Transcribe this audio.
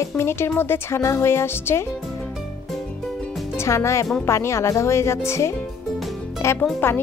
1 মিনিটের মধ্যে ছানা হয়ে আসছে। ছানা এবং পানি আলাদা হয়ে যাচ্ছে এবং পানি।